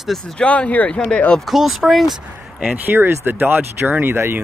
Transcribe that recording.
This is John here at Hyundai of Coolspring, and here is the Dodge Journey that you